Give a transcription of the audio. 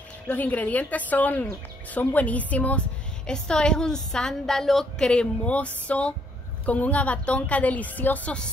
Los ingredientes son buenísimos. Esto es un sándalo cremoso con un abatonca delicioso.